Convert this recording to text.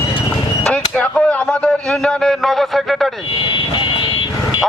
ঠিক একই আমাদের ইউনিয়নের নব সেক্রেটারি।